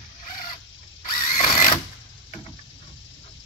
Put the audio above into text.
(no speech)